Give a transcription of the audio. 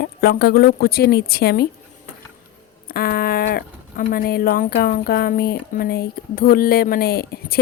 লঙ্কাগুলো কুচিয়ে নিচ্ছি আমি। আর মানে লঙ্কা আমি মানে ধরলে মানে।